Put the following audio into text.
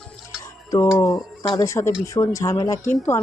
তো তাদের সাথে ভীষণ ঝামেলা, কিন্তু।